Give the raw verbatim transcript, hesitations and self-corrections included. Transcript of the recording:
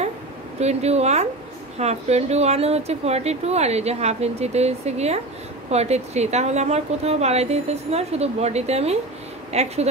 Twenty one half, twenty ওয়ানে হচ্ছে forty two, আর এই যে হাফ ইঞ্চিতে হচ্ছে গিয়া ফর্টি থ্রি। তাহলে আমার কোথাও বাড়াইতে হইতেছে না, শুধু বডিতে আমি এক সুতা।